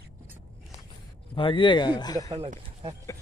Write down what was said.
भागिएगा। डर लगता है।